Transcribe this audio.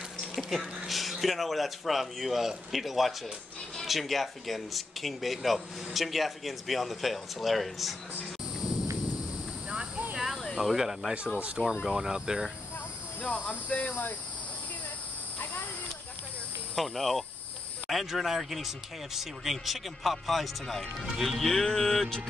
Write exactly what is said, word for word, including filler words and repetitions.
If you don't know where that's from, you uh, need to watch it. Jim Gaffigan's King Bait. No, Jim Gaffigan's Beyond the Pale. It's hilarious. Oh, we got a nice little storm going out there. No, I'm saying like... I gotta do like a friend or family. Oh no. Andrew and I are getting some K F C. We're getting chicken pot pies tonight. Yeah, yeah, chicken.